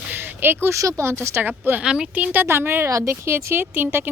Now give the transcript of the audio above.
2150 টাকা। আমি তিনটা দামের দেখিয়েছি, তিনটা।